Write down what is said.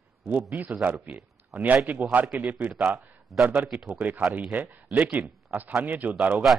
वो 20,000 रुपये। और न्याय की गुहार के लिए पीड़िता दर दर की ठोकरें खा रही है, लेकिन स्थानीय जो दारोगा।